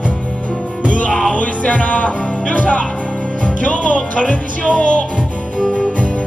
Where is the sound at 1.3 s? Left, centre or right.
Left.